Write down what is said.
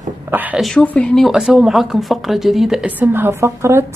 راح أشوف هني واسوي معاكم فقرة جديدة اسمها فقرة.